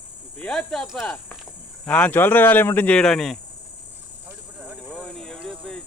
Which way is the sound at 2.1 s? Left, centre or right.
Left.